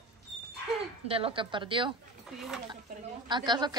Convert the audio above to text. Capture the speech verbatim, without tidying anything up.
De lo que perdió. Sí, de lo que perdió. ¿Acaso que